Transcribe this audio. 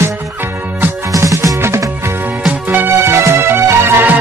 (no speech)